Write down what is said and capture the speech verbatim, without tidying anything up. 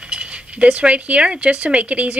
This right here, just to make it easier.